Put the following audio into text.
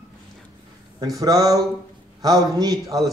Een vrouw huilt niet als